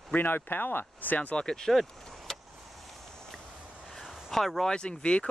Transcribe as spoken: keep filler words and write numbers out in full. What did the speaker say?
Renault Power, sounds like it should. High rising vehicle.